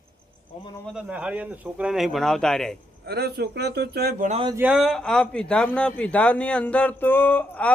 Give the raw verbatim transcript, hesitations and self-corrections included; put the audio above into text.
ઓમન ઓમન તો નિહાળી અને છોકરાને નહીં ભણાવતા રે. અરે છોકરા તો ચોય ભણાવવા જ્યાં આ પીધામના પીધાની અંદર તો આ.